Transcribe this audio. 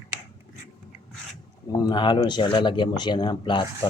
Yung nahalo na siya, lalagyan mo siya ng plato.